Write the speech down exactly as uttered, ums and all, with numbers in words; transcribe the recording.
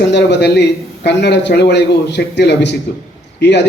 ಸಂದರ್ಭದಲ್ಲಿ ಕನ್ನಡ ಚಳುವಳಿಗೂ ಶಕ್ತಿ ಲಭಿಸಿತು. ಈ.